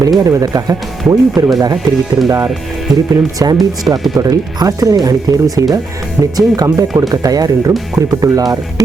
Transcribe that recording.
விளையாடுவதற்காக ஓய்வு பெறுவதாக தெரிவித்திருந்தார். இருப்பினும் சாம்பியன்ஸ் டிராபி தொடரில் ஆஸ்திரேலிய அணி தேர்வு செய்தால் நிச்சயம் கம்பேக் கொடுக்க தயார் என்றும் குறிப்பிட்டுள்ளார்.